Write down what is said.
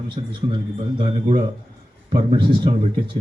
Permission తీసుకున్న దానికి ఇబ్బంది, దాన్ని కూడా పర్మిట్ సిస్టమ్ పెట్టించి.